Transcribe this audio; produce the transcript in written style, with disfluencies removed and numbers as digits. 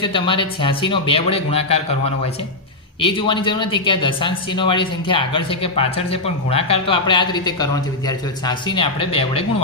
તમારે 86નો 2 વડે ગુણાકાર કરવાનો હોય છે. એ જોવાની જરૂર નથી કે આ દશાંશ ચિહ્નવાળી સંખ્યા આગળ છે કે પાછળ છે, પણ ગુણાકાર તો આપણે આ જ રીતે કરવાનો છે વિદ્યાર્થીઓ. 86ને આપણે 2 વડે ગુણવાનો.